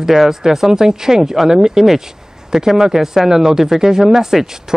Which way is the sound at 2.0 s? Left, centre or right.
Centre.